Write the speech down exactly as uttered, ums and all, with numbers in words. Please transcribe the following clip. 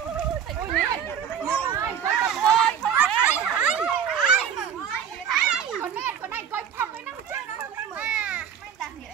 អូយនេះ ហើយកុយទៅកូននេះកូនឯងកុយផុកឯហ្នឹងចេះ។